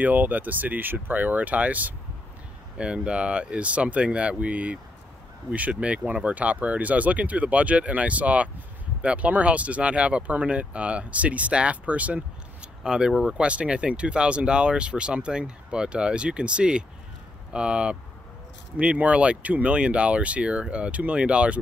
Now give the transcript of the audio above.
Feel that the city should prioritize and is something that we should make one of our top priorities. I was looking through the budget and I saw that PlummerHouse does not have a permanent city staff person. They were requesting, I think, $2,000 for something, but as you can see, we need more like $2 million here. $2 million would